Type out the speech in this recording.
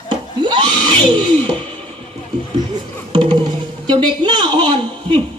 เฮ้ยเจ้าเด็กหน้าอ่อน